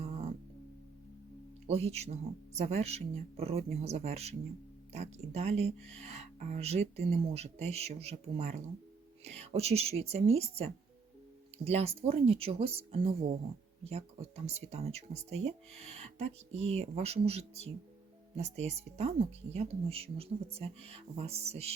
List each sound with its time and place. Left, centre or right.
0.0 s music: right
1.6 s speech: right